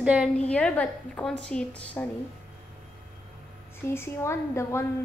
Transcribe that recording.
There and here, but you can't see it's sunny. See one, the one.